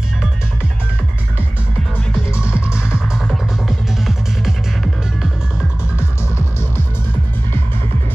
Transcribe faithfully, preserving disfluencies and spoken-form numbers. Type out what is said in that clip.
(no speech)